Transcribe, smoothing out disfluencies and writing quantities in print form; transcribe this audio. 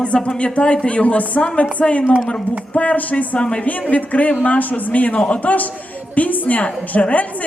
Запам'ятайте його, саме цей номер був перший, саме він відкрив нашу зміну. Отож, пісня «Джерельце».